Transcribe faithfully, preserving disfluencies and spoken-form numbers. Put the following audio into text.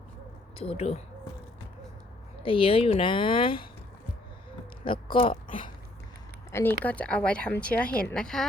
ดูดู แต่เยอะอยู่นะ แล้วก็ อันนี้ก็จะเอาไว้ทำเชื้อเห็ดนะคะ